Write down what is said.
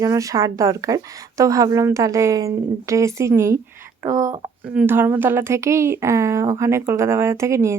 জন্য শার্ট দরকার। তো ভাবলাম তাহলে ড্রেসই নিই। তো ধর্মতলা থেকেই ওখানে কলকাতা বাজার থেকে নিয়ে।